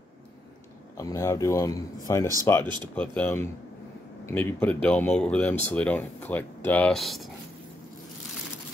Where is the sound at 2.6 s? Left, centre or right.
Centre.